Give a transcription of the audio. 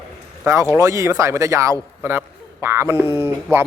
แต่เอาของ120มาใส่มันจะยาวนะครับฝามันวาล์ว